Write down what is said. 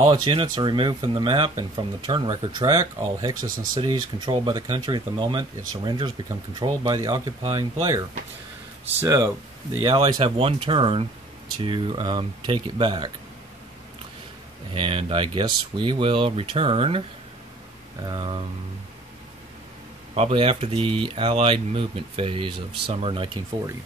All its units are removed from the map and from the turn record track. All hexes and cities controlled by the country at the moment it surrenders become controlled by the occupying player. So, the Allies have one turn to take it back. And I guess we will return probably after the Allied movement phase of summer 1940.